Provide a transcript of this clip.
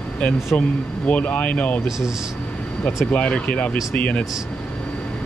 And from what I know, that's a glider kit, obviously, and it's